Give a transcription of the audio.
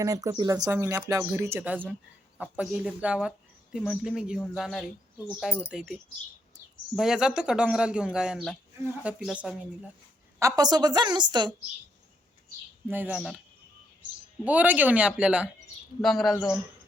नाहीत कपिला स्वामीने आपल्या घरीच आहेत अजून. आप्पा गेलेत गावात, ते म्हटले मी घेऊन जाणार आहे. बघू काय होतंय ते. भैया जातो का डोंगराला घेऊन गायांना कपिला स्वामिनीला? आप्पा सोबत जा ना नुसतं. नाही जाणार. बोरं घेऊन ये आपल्याला डोंगराला जाऊन.